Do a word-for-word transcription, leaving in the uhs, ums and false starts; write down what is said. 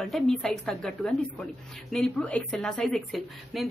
అంటే మీ సైజ్ తగ్గట్టుగా తీసుకోండి. నేను ఇప్పుడు ఎక్సెల్, నా సైజ్ ఎక్సెల్ నేను.